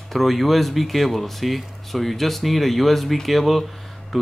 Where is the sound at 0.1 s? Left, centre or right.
Centre.